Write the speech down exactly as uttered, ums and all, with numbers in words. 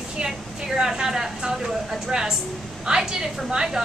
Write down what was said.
Can't figure out how to how to address. I did it for my dog.